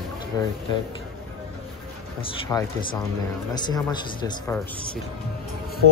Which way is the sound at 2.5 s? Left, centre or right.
Centre.